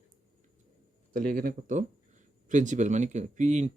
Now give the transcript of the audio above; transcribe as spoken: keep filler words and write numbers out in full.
তাহলে এখানে কত? প্রিন্সিপাল মানে কি? পি।